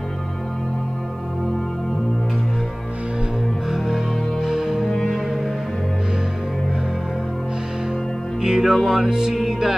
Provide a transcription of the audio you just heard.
You don't want to see that.